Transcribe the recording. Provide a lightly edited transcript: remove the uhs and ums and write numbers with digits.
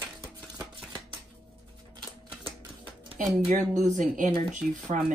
And you're losing energy from